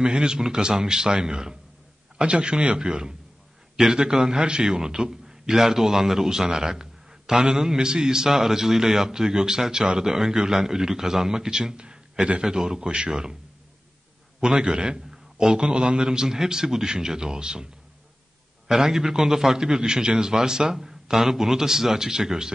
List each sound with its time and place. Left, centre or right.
0.0 s a man's voice: centre
14.4 s a man's voice: right
18.7 s a man's voice: centre